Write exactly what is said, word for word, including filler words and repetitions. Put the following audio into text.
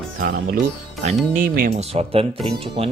వాగ్దానములు అన్నీ మేము స్వతంత్రించుకొని.